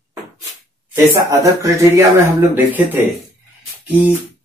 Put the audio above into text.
जैसा other criteria में हम लोग देखे थे कि।